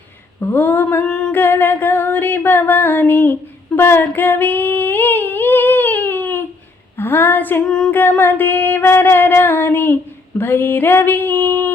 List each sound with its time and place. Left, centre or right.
0.3 s music: left
1.0 s singing: centre
1.3 s music: left
3.8 s female singing: left
6.9 s a woman's voice: left
7.9 s music: left